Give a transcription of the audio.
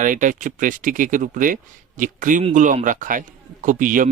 আর এটা হচ্ছে পেস্ট্রি কেকের উপরে যে ক্রিমগুলো আমরা খাই, খুব।